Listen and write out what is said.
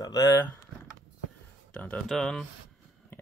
That there. Done, done, done.